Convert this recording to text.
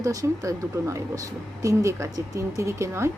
দশমিক, তার দুটো 9 বসলো। 3 দিয়ে কাটছি, 3 তিরিকে 9।